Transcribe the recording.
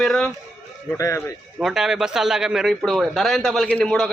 మీరు? 150. 150 బస్తాల దాకా మీరు. ఇప్పుడు ధర ఎంత పలికింది మూడో?